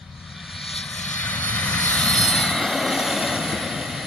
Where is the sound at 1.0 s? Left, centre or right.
Left.